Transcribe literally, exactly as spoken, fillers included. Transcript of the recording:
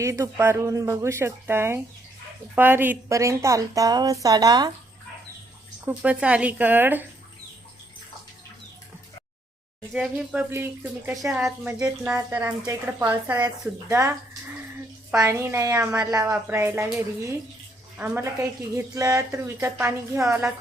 दुपारून बघू शकताय, दुपार इथपर्यंत आलता वसाडा खूपच अलीकड. जय भीम पब्लिक, तुम्ही कशा आहात? मजेत ना? तर आमच्या इकडं पावसाळ्यात सुद्धा पाणी नाही आम्हाला वापरायला घरी. आम्हाला काही की घेतलं तर विकत पाणी घ्यावं लागतं.